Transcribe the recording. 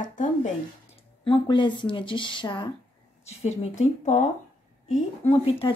Também uma colherzinha de chá de fermento em pó e uma pitadinha.